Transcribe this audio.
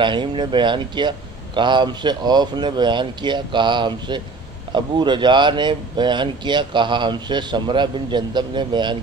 इब्राहीम ने बयान किया, कहा हमसे औफ ने बयान किया, कहा हमसे अबू रजा ने बयान किया, कहा हमसे समरा बिन जंदब ने बयान।